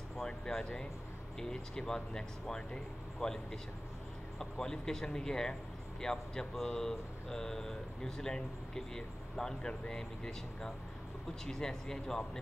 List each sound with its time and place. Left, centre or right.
0.2 s speech: centre
4.4 s speech: centre